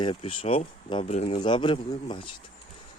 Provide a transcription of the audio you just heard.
Я пішов. Добре, не добре, будемо бачити.